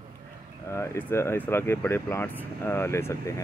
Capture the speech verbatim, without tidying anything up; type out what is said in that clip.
इस इस तरह के बड़े प्लांट्स ले सकते हैं।